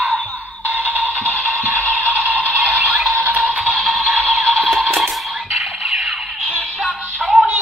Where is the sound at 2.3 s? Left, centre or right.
Left.